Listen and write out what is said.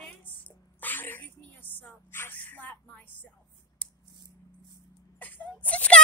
When you give me a sub, I slap myself. Subscribe!